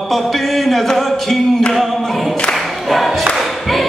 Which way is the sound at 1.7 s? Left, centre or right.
Centre.